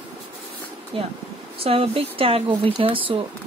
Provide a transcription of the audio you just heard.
Yeah, so I have a big tag over here, so